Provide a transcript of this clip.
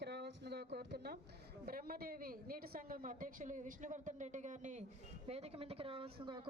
రావాల్సిందిగా కోరుతున్నాం. బ్రహ్మదేవి నీటి సంఘం అధ్యక్షులు విష్ణువర్ధన్ రెడ్డి గారిని వేదిక మీదకి రావాల్సిందిగా.